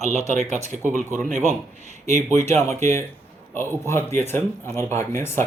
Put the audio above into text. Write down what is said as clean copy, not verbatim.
আল্লাহ তার এই কাজকে কবুল করুন। এবং এই বইটা আমাকে উপহার দিয়েছেন আমার ভাগ্নে।